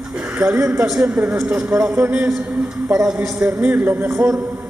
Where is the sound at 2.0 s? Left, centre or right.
Right.